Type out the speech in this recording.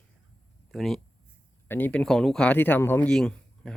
ตัวนี้ อันนี้เป็นของลูกค้าที่ทำพร้อมยิงนะ